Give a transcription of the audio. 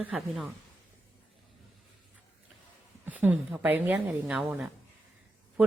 ค่ะพี่น้อง เขาไปโรงเรียนก็สิเหงาน่ะ